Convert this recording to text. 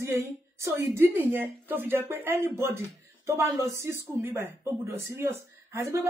Yé yín? So ìdí nìyẹn tó fi jẹ́ pé anybody tó bá ń lọ sí school mi báyìí, ó gbọ́dọ̀ serious àti pé.